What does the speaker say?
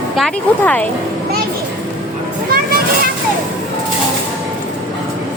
গাড়ি কোথায়? ব্যাগে, তোমার ব্যাগে আছে।